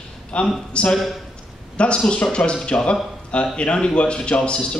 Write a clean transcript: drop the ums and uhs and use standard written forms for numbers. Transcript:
So that's called Structurizr for Java. It only works with Java system.